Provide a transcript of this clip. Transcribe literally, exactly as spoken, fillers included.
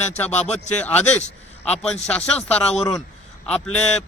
बाबतचे आदेश आपण शासन स्तरावरून आपले.